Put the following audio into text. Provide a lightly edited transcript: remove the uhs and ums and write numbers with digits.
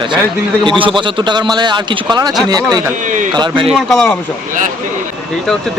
Direct Delhi থেকে এই 275 টাকার মালে আর কিছু কালার আছে? নি একটাই colour? Colour colour হবে সব। এইটা হচ্ছে।